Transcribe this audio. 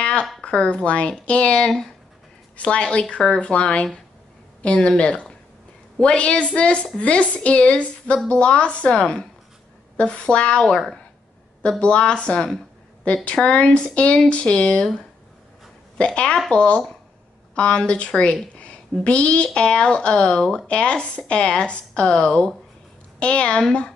Out, curved line in, slightly curved line in the middle. What is this? This is the blossom, the flower, the blossom that turns into the apple on the tree. B-L-O-S-S-O-M.